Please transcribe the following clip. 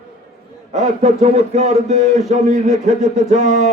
একটা চমৎকার দেশ আমি রেখে যেতে চাই।